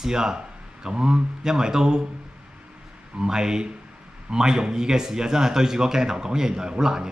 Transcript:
啦。咁因為都唔係容易嘅事啊，真係對住個鏡頭講嘢，原來好難嘅。